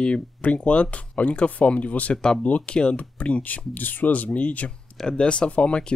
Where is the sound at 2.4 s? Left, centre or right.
Left.